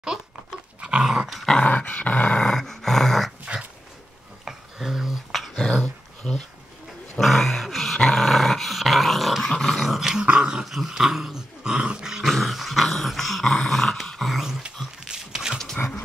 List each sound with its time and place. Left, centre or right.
0.7 s dog: centre
1.6 s dog: left
2.3 s dog: centre
4.5 s dog: centre
5.8 s a sound: centre
7.2 s dog: centre
9.8 s dog: centre
10.7 s dog: centre
12.2 s dog: centre
14.3 s a sound: centre